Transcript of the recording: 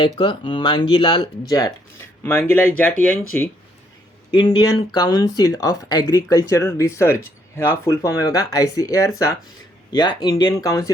एक मांगीलाल जाट. मांगीलाल जाट यांची Indian Council of Agricultural Research हा फुल फॉर्म आहे बघा ICARचा. या इंडियन काउन्सिल.